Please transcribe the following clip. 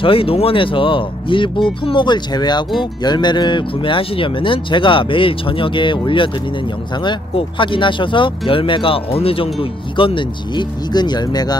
저희 농원에서 일부 품목을 제외하고 열매를 구매하시려면은 제가 매일 저녁에 올려드리는 영상을 꼭 확인하셔서 열매가 어느 정도 익었는지, 익은 열매가